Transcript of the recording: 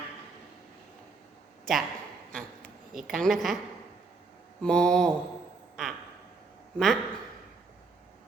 จะ อีกครั้งนะคะ โม อะ มะ